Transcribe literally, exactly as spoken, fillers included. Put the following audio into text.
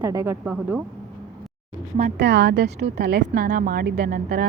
ತಡೆಗಟ್ಟಬಹುದು. ಮತ್ತು ಆದಷ್ಟು ತಲೆ ಸ್ನಾನ ಮಾಡಿದ ನಂತರ.